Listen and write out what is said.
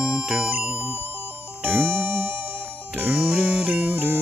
Do, do, do, do, do.